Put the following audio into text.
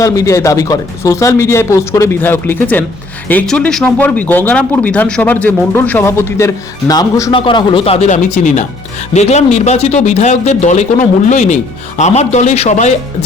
মিডিয়ায় দাবি করেন। সোশ্যাল মিডিয়ায় পোস্ট করে বিধায়ক লিখেছেন, 41 নম্বর গঙ্গারামপুর বিধানসভার যে মণ্ডল সভাপতিদের নাম ঘোষণা করা হলো তাদের আমি চিনি না। দেখলাম নির্বাচিত বিধায়কদের দলে কোনো মূল্যই নেই। আমার দলে সবাই।